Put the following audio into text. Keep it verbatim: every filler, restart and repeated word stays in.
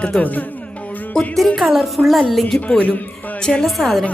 തോന്നി. ഒത്തിരി കളർഫുൾ അല്ലെങ്കിൽ പോലും ചില സാധനങ്ങൾ.